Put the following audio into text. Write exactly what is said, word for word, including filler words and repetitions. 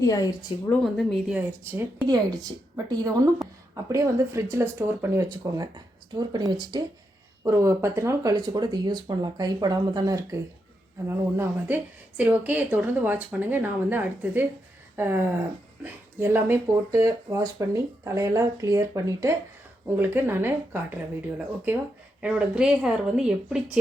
ஆயிடுச்சு, இவ்வளோ வந்து மீதி ஆயிடுச்சு, மீதி ஆயிடுச்சு. பட் இதை ஒன்றும் அப்படியே வந்து ஃப்ரிட்ஜில் ஸ்டோர் பண்ணி வச்சுக்கோங்க. ஸ்டோர் பண்ணி வச்சுட்டு ஒரு பத்து நாள் கழித்து கூட இதை யூஸ் பண்ணலாம். கைப்படாமல் தானே இருக்குது, அதனால் ஒன்றும் ஆகாது. சரி, ஓகே, தொடர்ந்து வாட்ச் பண்ணுங்கள். நான் வந்து அடுத்தது எல்லாமே போட்டு வாஷ் பண்ணி தலையெல்லாம் கிளியர் பண்ணிவிட்டு உங்களுக்கு நான் காட்டுறேன் வீடியோவில். ஓகேவா? என்னோடய க்ரே ஹேர் வந்து எப்படி.